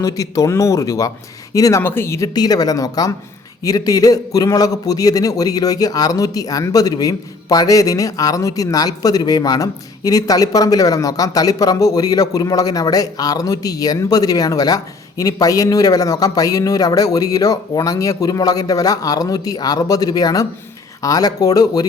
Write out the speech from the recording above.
690 രൂപ. ഇനി നമുക്ക് ഇരിട്ടിയിലെ വില നോക്കാം. ഇരിട്ടിയിൽ കുരുമുളക് പുതിയതിന് 1 കിലോയ്ക്ക് 650 രൂപയും പഴയതിന് 640 രൂപയുമാണ്. ഇനി തളിപ്പറമ്പിലെ വില നോക്കാം. തളിപ്പറമ്പ് 1 കിലോ കുരുമുളകിന് അവിടെ 680 രൂപയാണ് വില. ഇനി പയ്യന്നൂരെ വില നോക്കാം. പയ്യന്നൂർ അവിടെ 1 കിലോ ഉണങ്ങിയ കുരുമുളകിന്റെ വില 660 രൂപയാണ്. ആലക്കോട് 1